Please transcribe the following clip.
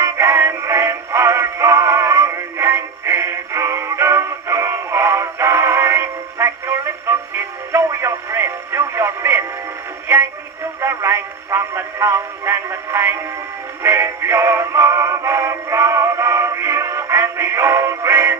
And let her fly. Yankee Doodle, do or die. Pack your little kit, show your grit, do your bit. Yankee to the ranks from the towns and the tanks. Make your mama proud of you and the old great.